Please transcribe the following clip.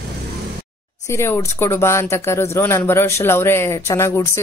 ಸೀರೆ ಉಡ್ಸ್ಕೊಡು ಬಾ ಅಂತ ಕರೆದ್ರು. ನಾನು ಬರೋ ವರ್ಷದಲ್ಲಿ ಅವರೇ ಚೆನ್ನಾಗಿ ಉಡ್ಸಿ.